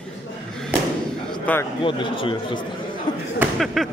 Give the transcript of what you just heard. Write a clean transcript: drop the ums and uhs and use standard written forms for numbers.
Tak, głodny się czuję przez to.